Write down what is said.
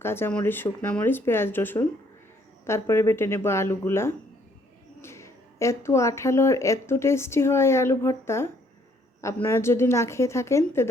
কাঁচামরিচ, শুকনা মরিচ, পেঁয়াজ, রসুন। তারপরে বেটে নেব আলুগুলা। এত আঠালো আর এত টেস্টি হয় আলু ভর্তা, আপনারা যদি না খেয়ে থাকেন তো।